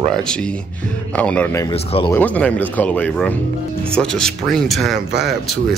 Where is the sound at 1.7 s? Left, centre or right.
Left.